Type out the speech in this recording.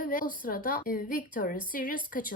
Ve o sırada Victoria Sirius kaçılıyor.